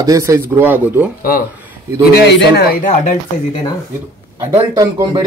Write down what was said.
ಅದೇ size grow ಆಗೋದು. ಇದು ಅಡಲ್ಟ್ ಸೈಜ್ ಇದೇನಾ? ಇದು ಅಡಲ್ಟ್ ಅನ್ಕೊಂಬೇಡಿ.